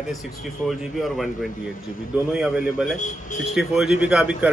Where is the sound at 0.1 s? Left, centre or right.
Centre.